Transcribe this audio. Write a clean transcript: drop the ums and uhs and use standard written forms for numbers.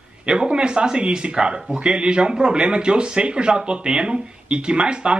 Eu vou começar a seguir esse cara, porque ele já é um problema que eu sei que eu já tô tendo e que mais tarde